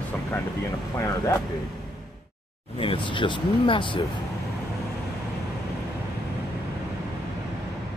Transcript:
Some kind to be in a planter that big. I mean, it's just massive.